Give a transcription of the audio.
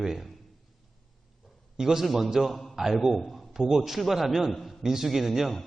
이것을 먼저 알고 보고 출발하면 민수기는요,